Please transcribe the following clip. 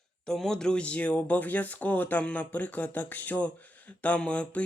Тому, друзі, обов'язково там, наприклад, якщо там.